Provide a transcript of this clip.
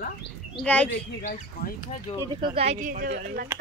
Guys देखिए guys, pipe है जो ये देखो गाइस, ये जो लगता।